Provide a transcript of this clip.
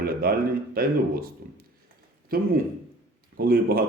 Оглядальним тайноводством. Тому, коли багато